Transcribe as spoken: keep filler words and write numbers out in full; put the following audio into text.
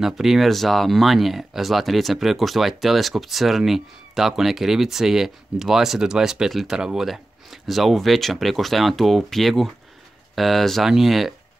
Na primjer, za manje zlatne ribice, na primjer ko što ovaj teleskop crni, tako neke ribice, je dvadeset do dvadeset pet litara vode. Za ovu veću, na primjer ko što ja imam tu ovu pjegu, e, za nju je